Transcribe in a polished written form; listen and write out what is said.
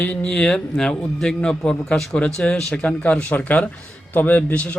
নিয়ে উদ্বিগ্ন প্রকাশ করেছে সেখানকার সরকার। তবে বিশেষ।